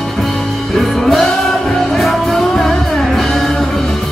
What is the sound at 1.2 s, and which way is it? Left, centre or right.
Music, centre.